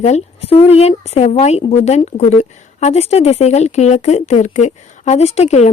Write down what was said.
சூரியன், செவ்வாய், புதன், குரு. அதிர்ஷ்ட திசைகள் கிழக்கு, தெற்கு. அதிர்ஷ்ட கிழமை.